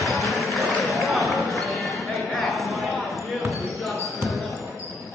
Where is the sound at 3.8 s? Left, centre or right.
Centre.